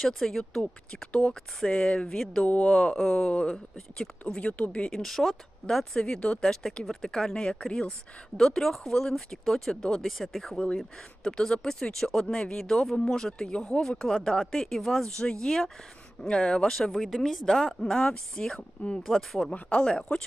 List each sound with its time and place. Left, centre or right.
0.0 s speech: centre
2.0 s speech: centre
10.0 s speech: centre
17.8 s speech: centre
19.0 s speech: centre
19.5 s speech: centre